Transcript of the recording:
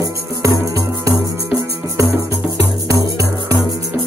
(no speech)